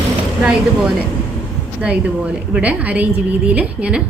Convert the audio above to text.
ഇതാ ഇതുപോലെ ഇവിടെ 1/2 ഇഞ്ച് വീതിയിൽ ഇങ്ങനെ.